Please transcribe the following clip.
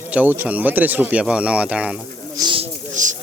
1432 રૂપિયા ભાવ નવા ધાણાનો.